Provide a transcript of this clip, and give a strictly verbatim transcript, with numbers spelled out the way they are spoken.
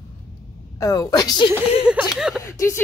Oh, did you?